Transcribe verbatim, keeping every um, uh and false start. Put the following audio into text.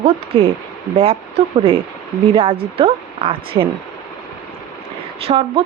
জগৎকে ব্যাপ্ত করে বিরাজিত আছেন। সর্ব।